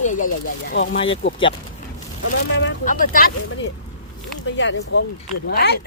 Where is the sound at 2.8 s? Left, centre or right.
Left.